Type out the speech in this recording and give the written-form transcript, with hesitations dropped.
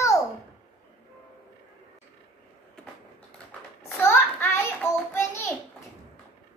So I open it.